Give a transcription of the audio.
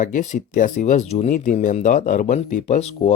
વાગે 87 વર્ષ જૂની the Mehmedabad urban people's.